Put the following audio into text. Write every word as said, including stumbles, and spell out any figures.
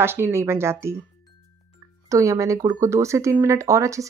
चाशनी नहीं बन जाती। तो यह मैंने गुड़ को दो से तीन मिनट और अच्छे से।